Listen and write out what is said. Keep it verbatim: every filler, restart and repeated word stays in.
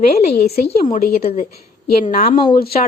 வேலையை செய்ய முடிகிறது. என் நாம உச்சாரண.